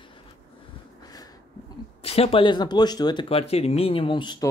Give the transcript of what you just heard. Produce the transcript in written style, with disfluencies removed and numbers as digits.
Вся полезная площадь у этой квартиры минимум 100.